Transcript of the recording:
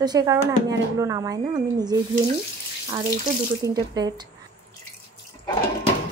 তো সে কারণে আমি আর এগুলো নামাই না, আমি নিজেই ধুয়ে নিই। আর এই তো দুটো তিনটে প্লেট।